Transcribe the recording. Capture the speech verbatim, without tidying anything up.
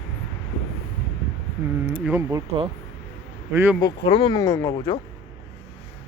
음, 이건 뭘까? 이건 뭐 걸어놓는 건가 보죠?